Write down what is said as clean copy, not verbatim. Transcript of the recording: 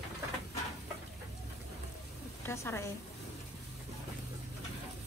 Udah areke.